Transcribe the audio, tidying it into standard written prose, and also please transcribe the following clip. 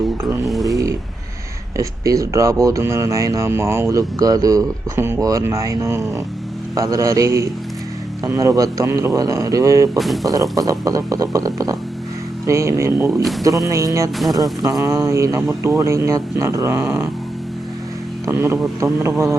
ఎవడురా నువ్వు రే? FPS drop అవుతున్నారు నాయన, మామూలుగా కాదు. ఓర్ నాయన, పదరా రే, తొందర పద, తొందర పద, రివైవ్ అయిపోతుంది, పదరా పద పద పద పద పద. రే మీరు ఇద్దరున్న ఏం చేస్తున్నారు అక్కడ? ఈ నెంబర్ 2 వాడు ఏం చేస్తున్నాడు రా? తొందర పద, తొందర పద.